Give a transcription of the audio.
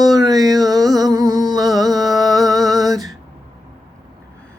Yıllar.